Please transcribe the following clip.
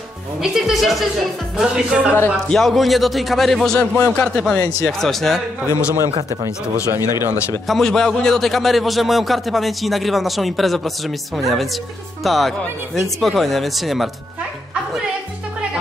Niech cię ktoś jeszcze z nim zostawi. Ja ogólnie do tej kamery włożyłem moją kartę pamięci, jak coś, nie? Powiem mu, że moją kartę pamięci tu włożyłem i nagrywam dla siebie. Kamuś, bo ja ogólnie do tej kamery włożyłem moją kartę pamięci i nagrywam naszą imprezę po prostu, żeby mieć wspomnienia, więc... Tak, więc spokojnie, więc się nie martw. Tak? A w ogóle jak coś, to kolega.